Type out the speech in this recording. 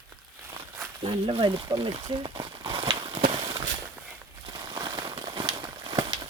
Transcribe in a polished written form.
നല്ല വലിപ്പം വെച്ച്.